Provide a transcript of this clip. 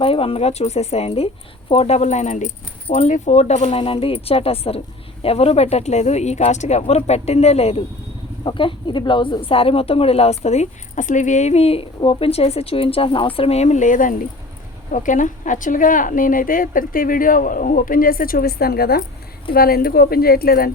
By వన్గా చూసేసేయండి. 499 అండి, ఓన్లీ 499 అండి. ఇచ్చేటస్తారు, ఎవరు పెట్టట్లేదు ఈ కాస్ట్కి, ఎవరు పెట్టిందే లేదు. ఓకే, ఇది బ్లౌజ్. శారీ మొత్తం కూడా ఇలా వస్తుంది. అసలు ఇవి ఏమి ఓపెన్ చేసి చూపించాల్సిన అవసరం ఏమి లేదండి. ఓకేనా? యాక్చువల్గా నేనైతే ప్రతి వీడియో ఓపెన్ చేస్తే చూపిస్తాను కదా, ఇవాళ ఎందుకు ఓపెన్ చేయట్లేదంటే.